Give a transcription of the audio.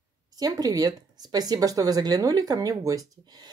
Всем привет! Спасибо, что вы заглянули ко мне в гости.